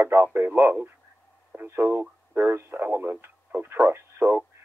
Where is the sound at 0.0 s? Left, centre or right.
Right.